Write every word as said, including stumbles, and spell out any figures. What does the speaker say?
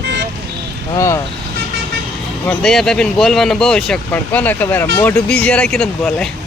હા, પણ દયા ભાભીને બોલવાનો બહુ શોખ, પણ કોને ખબર, આમ મોઢું બીજે રાખીને જ બોલે.